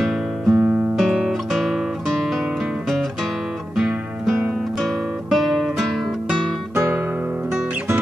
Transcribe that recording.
(no speech)